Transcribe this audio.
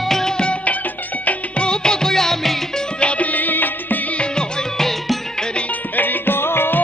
রূপ আমি যেদিন হইতে হেরি হেরি গো।